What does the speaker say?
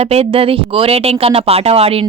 పెద్దది. గోరేటెంకన్న పాట పాడిండు.